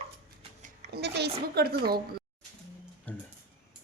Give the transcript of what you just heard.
എന്റെ ഫേസ്ബുക്ക് എടുത്ത് നോക്ക്.